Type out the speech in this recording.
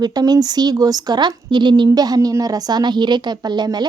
Vitamin ಸಿಗೋಸ್ಕರ ಇಲ್ಲಿ ನಿಂಬೆಹಣ್ಣಿನ ರಸನ ಹೀರೆಕಾಯಿ ಪಲ್ಯ ಮೇಲೆ.